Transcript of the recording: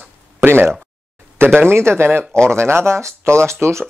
Primero, te permite tener ordenadas todas tus